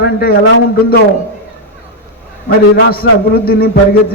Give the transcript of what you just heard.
అంటే ఎలా ఉంటుందో మరి రాష్ట్ర అభివృద్ధిని పరిగెత్తి.